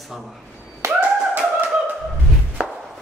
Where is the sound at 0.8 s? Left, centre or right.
Right.